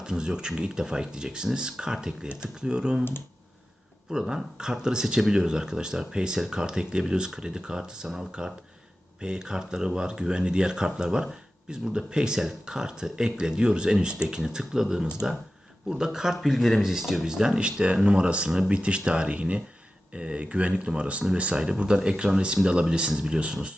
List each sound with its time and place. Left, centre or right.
0.0 s speech: centre
3.0 s speech: left
4.1 s speech: centre